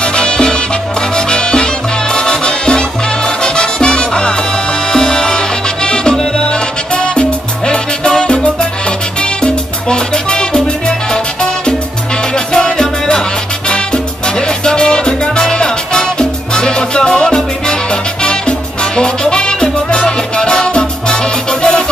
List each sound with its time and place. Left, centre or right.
0.0 s music: left
12.5 s music: centre
18.9 s music: left